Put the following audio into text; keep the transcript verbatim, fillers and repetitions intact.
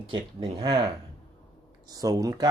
เจ็ดหนึ่งห้า ศูนย์